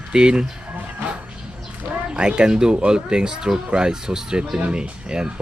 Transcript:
15, I can do all things through Christ who strengthened me. Ayan po.